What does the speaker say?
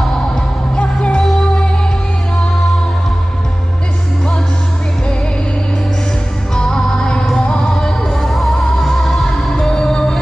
After it all, this much remains. I want one more.